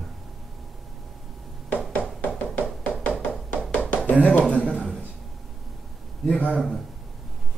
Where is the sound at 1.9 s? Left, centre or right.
Left.